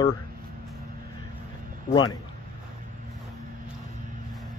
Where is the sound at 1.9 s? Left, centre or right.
Centre.